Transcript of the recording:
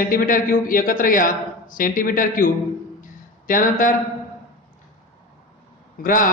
Centimetre cube एकत्र घ्या, centimetre cube. त्यानंतर ग्राम.